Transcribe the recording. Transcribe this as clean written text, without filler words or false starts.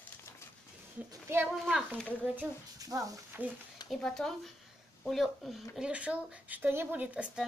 Первым махом проглотил бабушку и потом решил, что не будет останавливаться.